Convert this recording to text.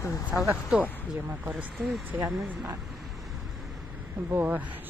Але хто їми користується, я не знаю. Бо